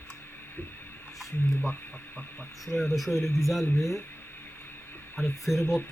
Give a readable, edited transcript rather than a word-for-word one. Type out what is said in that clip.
Şimdi bak bak bak bak. Şuraya da şöyle güzel bir hani feribot.